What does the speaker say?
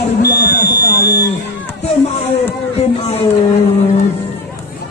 Biasa sekali. Tim out, tim out.